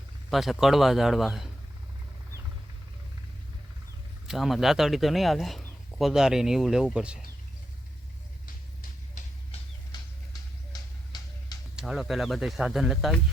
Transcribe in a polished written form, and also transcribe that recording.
પાછા કડવા ઝાડવા છે. તો આમાં દાંતરડી તો નહીં હાલે, કોદારીને એવું લેવું પડશે. હાલો, પહેલાં બધા સાધન લેતા આવી.